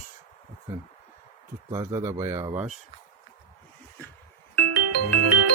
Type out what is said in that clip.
Bakın dutlarda da bayağı var.